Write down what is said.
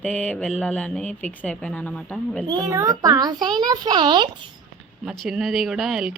అయితే వెళ్ళాలని ఫిక్స్ అయిపోయాను అనమాట. వెళ్తున్నాం రేపు. పాస్ అయిన ఫ్రెండ్స్. మా చిన్నది కూడా.